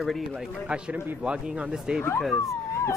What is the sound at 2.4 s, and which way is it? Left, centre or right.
Dog, left.